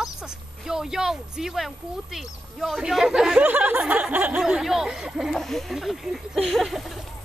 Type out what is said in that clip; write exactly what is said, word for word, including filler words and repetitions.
Lapsas. Jo, jo, dzīvojam kūtī. Jo, jo, jo, jo.